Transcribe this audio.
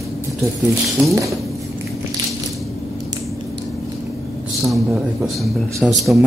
Ada tisu, sambal, saus tomat.